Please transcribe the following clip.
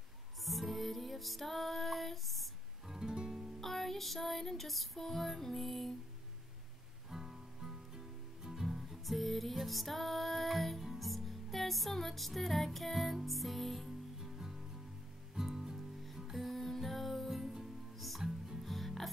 City of stars, are you shining just for me? City of stars, there's so much that I can't see. Who knows? I